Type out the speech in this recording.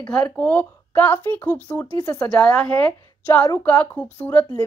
घर को काफी खूबसूरती से सजाया है। चारू का खूबसूरत।